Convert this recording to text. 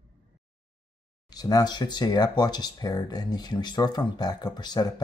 So now it should say your Apple Watch is paired and you can restore from backup or set up